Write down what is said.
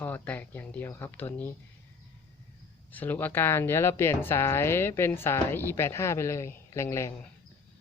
ท่อแตกอย่างเดียวครับตัวนี้ สรุปอาการเดี๋ยวเราเปลี่ยนสายเป็นสาย E85 ไปเลย แรงๆ